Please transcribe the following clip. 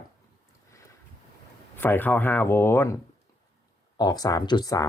ไฟเข้า 5 โวลต์ ออก 3.3